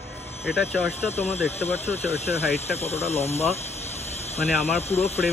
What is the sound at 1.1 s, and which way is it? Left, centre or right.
Speech, left.